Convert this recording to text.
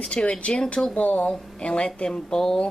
To a gentle boil and let them boil.